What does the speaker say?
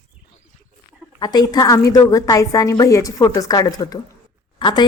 आता इथं आम्ही दोघं ताईचा आणि भैयाचे फोटोज काढत होतो. आता.